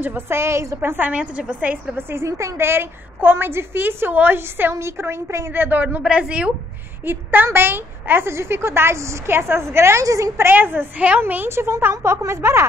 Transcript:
De vocês, do pensamento de vocês, para vocês entenderem como é difícil hoje ser um microempreendedor no Brasil e também essa dificuldade de que essas grandes empresas realmente vão estar um pouco mais baratas.